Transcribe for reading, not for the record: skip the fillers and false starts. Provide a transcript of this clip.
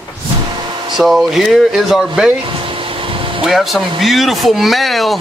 So here is our bait. We have some beautiful male.